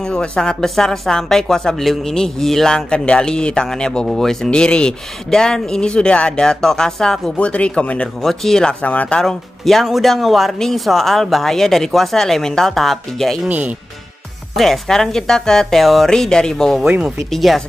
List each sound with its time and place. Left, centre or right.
0.0 s speech: centre
2.9 s speech: centre
4.5 s speech: centre
7.3 s speech: left
8.2 s speech: centre
8.8 s speech: left
9.3 s speech: centre
13.5 s speech: right
14.5 s speech: centre
16.1 s speech: centre